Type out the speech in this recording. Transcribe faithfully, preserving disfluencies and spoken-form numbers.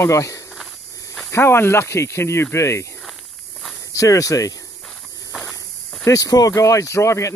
On, guy. How unlucky can you be? Seriously. This poor guy's driving at